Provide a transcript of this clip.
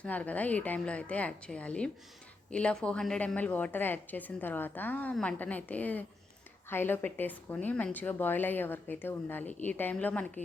చూస్తున్నారు కదా, ఈ టైంలో అయితే యాడ్ చేయాలి. ఇలా 400 ml water add చేసిన తర్వాత మంటనైతే హైలో పెట్టేసుకొని మంచిగా బాయిల్ అయ్యే వరకు అయితే ఉండాలి. ఈ టైంలో మనకి.